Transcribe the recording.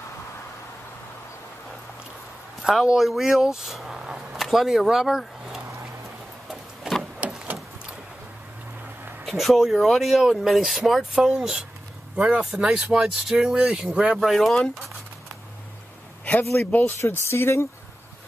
Alloy wheels, plenty of rubber. Control your audio and many smartphones right off the nice wide steering wheel. You can grab right on. Heavily bolstered seating.